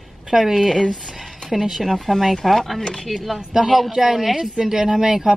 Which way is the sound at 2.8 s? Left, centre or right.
Left.